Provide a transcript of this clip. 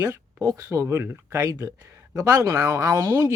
போக்சோவில் கைது. இங்கே பாருங்க, அவன் மூஞ்சி.